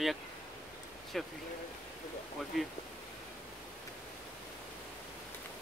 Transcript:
Việc quay phim.